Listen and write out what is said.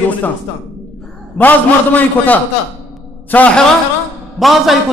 دوستاں۔ باز مردماں کتا۔ ساحرہ باز آئی۔